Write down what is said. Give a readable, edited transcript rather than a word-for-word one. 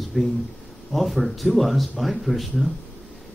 Being offered to us by Krishna.